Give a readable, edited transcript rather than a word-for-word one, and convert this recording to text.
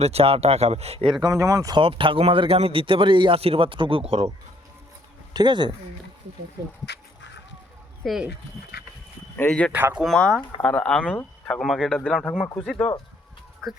চা টা খাবে। এরকম যেমন সব ঠাকুমাদেরকে আমি দিতে পারি, এই আশীর্বাদটুকু করো, ঠিক আছে? ঠিক আছে। সে এই যে ঠাকুমা আর আমি ঠাকুমাকে এটা দিলাম। ঠাকুমা খুশি তো?